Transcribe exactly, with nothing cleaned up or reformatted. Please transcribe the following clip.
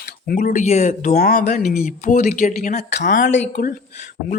உங்களுடைய துவாவை நீங்கள் இப்போது கேட்டிங்கன்னா காலைக்குள் உங்கள்.